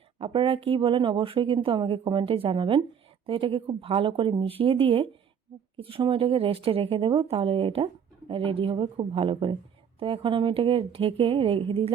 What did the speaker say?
আপনারা কি বলেন অবশ্যই কিন্তু আমাকে কমেন্টে জানাবেন। তো এটাকে খুব ভালো করে মিশিয়ে দিয়ে কিছু সময় এটাকে রেস্টে রেখে দেবো, তাহলে এটা রেডি হবে খুব ভালো করে। তো এখন আমি এটাকে ঢেকে রেখে দিলাম।